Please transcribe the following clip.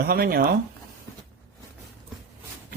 하면요.